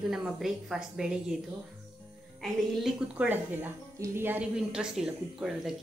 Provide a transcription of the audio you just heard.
ಇದು ನಮ್ಮ breakfast ಬೆಳಿಗ್ಗೆದು. And ಇಲ್ಲಿ ಕುತ್ಕೊಳ್ಳೋದಿಲ್ಲ, ಇಲ್ಲಿ ಯಾರಿಗೂ ಇಂಟ್ರೆಸ್ಟ್ ಇಲ್ಲ ಕುತ್ಕೊಳ್ಳೋದಕ್ಕೆ.